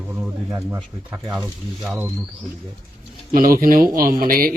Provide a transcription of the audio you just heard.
15 দিন এক মাস করে থাকে, আরও ঘুরে যায়, আরও অন্যটি চলে যায়। মানে ওখানেও মানে।